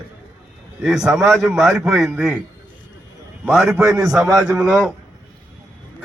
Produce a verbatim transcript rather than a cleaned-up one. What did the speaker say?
ఈ సమాజం మారిపోయింది. మారిపోయిన ఈ సమాజంలో.